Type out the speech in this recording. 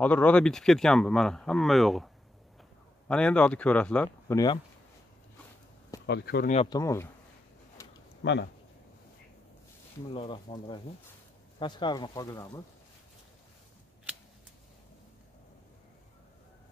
Hozir rosa bitib ketgan bu, mana hamma yo'g'i. Mana endi hozir ko'rasizlar, buni ham. Hozir ko'rinyaptimi o'zi? Mana. Bismillahirrohmanirrohim. Tashqarini qolgizamiz.